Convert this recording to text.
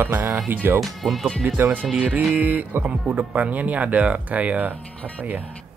Warna hijau. Untuk detailnya sendiri, lampu depannya nih ada kayak apa ya?